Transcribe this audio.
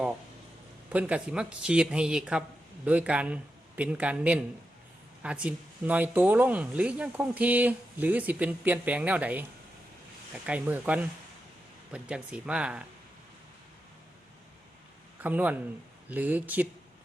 อก เพิ่นก็สิมาขีดให้อีกครับ โดยการเป็นการเน้น อาจสิน้อยโตลง หรือยังคงที่หรือสิเป็นเปลี่ยนแปลงแนวใด ก็ใกล้มือก่อน เพิ่นจังสิมา คำนวณหรือคิด